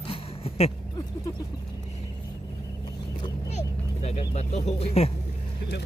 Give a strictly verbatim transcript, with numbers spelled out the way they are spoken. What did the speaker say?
Dagang bato.